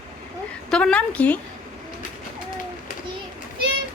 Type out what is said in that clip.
তোমার নাম কি?